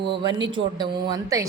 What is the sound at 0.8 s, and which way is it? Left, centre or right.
Speech, centre.